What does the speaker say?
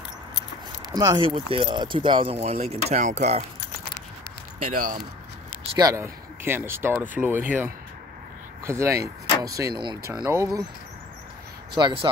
I'm out here with the 2001 Lincoln Towncar, and it's got a can of starter fluid here because it ain't don't seem to want to turn over. So like I said,